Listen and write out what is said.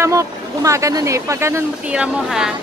Mo, gumaganon eh. Pag ganun mo tira mo ha.